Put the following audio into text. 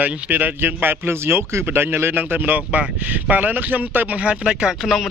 ពេលដែលយើងបើកភ្លើងសញ្ញាគឺបណ្ដេញនៅលើហ្នឹងតែម្ដងបាទ។ បាទ ឥឡូវនេះខ្ញុំទៅបង្ហាញផ្នែកខាងក្នុង។